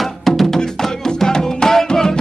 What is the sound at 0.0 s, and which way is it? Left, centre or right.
Music, centre.